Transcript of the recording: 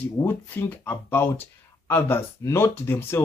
Who think about others, not themselves.